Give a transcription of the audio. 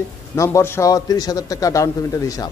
নম্বর সহ 30,000 টাকা ডাউন পেমেন্টের হিসাব।